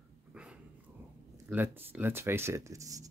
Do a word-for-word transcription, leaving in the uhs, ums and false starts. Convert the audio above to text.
Let's, let's face it, it's